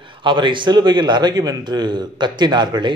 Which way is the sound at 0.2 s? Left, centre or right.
Right.